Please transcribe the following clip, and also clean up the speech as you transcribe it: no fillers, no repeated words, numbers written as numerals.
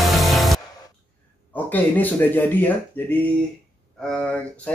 Oke, ini sudah jadi ya. Jadi saya